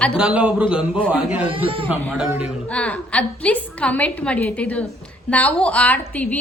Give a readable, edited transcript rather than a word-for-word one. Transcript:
ಒಬ್ರಲ್ಲ ಒಬ್ರಿಗೆ ಅನುಭವ ಆಗೇ ಆಗಿರುತ್ತೆ ನಾವು ಮಾಡೋ ವಿಡಿಯೋಗಳು. ಅದ್ ಪ್ಲೀಸ್ ಕಮೆಂಟ್ ಮಾಡಿ ಆಯ್ತಾ. ಇದು ನಾವು ಆಡ್ತೀವಿ.